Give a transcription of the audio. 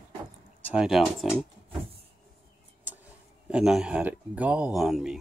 tie down thing, and I had it gall on me.